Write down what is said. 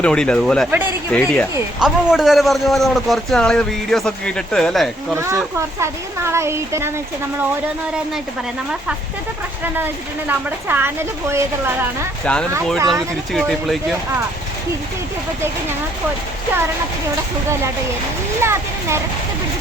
ഓടിയില്ല, അതുപോലെ ഇവിടെ ഇരിക്ക്, ഇവിടെ പേടിയാ. ഇരിക്ക്. അപ്പൊ കൂട്ടുകാരെ പറഞ്ഞ പോലെ നമ്മൾ കുറച്ച് നാളെ വീഡിയോസ് ഒക്കെ ഇട്ടിട്ട് അല്ലേ, കുറച്ചധികം നാളായിട്ട് എന്താന്ന് വെച്ചാൽ നമ്മൾ ഓരോന്നോരോന്നായിട്ട് പറയാം. നമ്മളെ ഫസ്റ്റത്തെ പ്രശ്നം എന്താന്ന് വെച്ചിട്ടുണ്ടെങ്കിൽ നമ്മുടെ ചാനൽ പോയതുള്ളതാണ്. ചാനൽ പോയിട്ട് നമുക്ക് തിരിച്ചു കിട്ടിയപ്പോഴേക്കും തിരിച്ചു കിട്ടിയപ്പോഴത്തേക്ക് ഞങ്ങൾക്ക് ഒറ്റ ഒരെണ്ണത്തിന് ഇവിടെ സുഖമില്ല കേട്ടോ. എല്ലാത്തിനും നിരത്തി പിടിച്ച്.